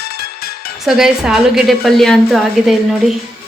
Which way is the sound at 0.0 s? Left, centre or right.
Left.